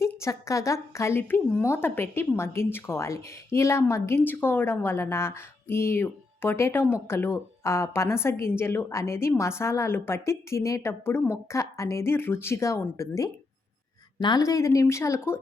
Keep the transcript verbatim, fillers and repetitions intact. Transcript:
చక్కగా కలిపి మూత పెట్టి మగ్గించుకోవాలి. ఇలా మగ్గించుకోవడం వలన ఈ పొటాటో ముక్కలు, ఆ పనస గింజలు అనేది మసాలాలు పట్టి తినేటప్పుడు ముక్క అనేది రుచిగా ఉంటుంది. నాలుగైదు నిమిషాలకు.